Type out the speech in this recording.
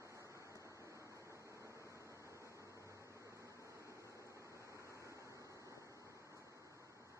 (no speech)